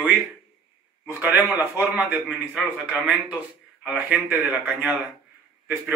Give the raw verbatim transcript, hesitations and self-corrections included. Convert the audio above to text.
Huir, buscaremos la forma de administrar los sacramentos a la gente de la Cañada.